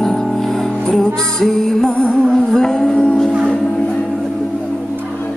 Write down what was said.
Próxima vez.